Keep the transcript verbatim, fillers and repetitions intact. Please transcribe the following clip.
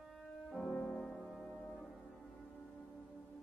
(no speech)